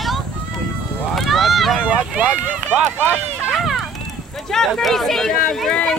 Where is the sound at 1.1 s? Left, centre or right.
Centre.